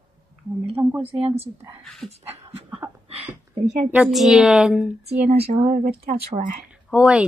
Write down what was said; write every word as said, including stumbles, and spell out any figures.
我没弄过这样子的，不知道。等一下要煎，煎的时候会不会掉出来？会。